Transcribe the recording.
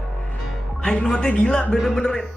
High note gila, bener-bener.